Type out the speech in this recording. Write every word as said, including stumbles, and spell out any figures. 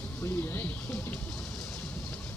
ពីរហើយ។